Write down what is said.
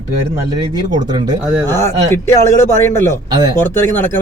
നാട്ടുകാർ നല്ല രീതിയിൽ കൊടുത്തിട്ടുണ്ട്. അതെ, ആ കിട്ടിയ ആളുകൾ പറയണ്ടല്ലോ, പുറത്തിറങ്ങി നടക്കാൻ.